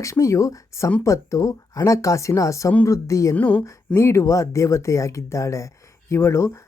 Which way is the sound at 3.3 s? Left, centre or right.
Centre.